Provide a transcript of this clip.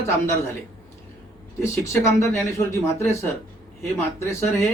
आमदार झाले. ते शिक्षक आमदार ज्ञानेश्वरजी म्हात्रे सर हे.